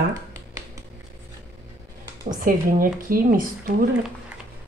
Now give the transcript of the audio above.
Você vem aqui, mistura.